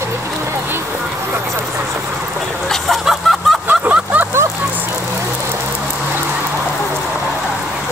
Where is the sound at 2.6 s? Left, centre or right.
Centre.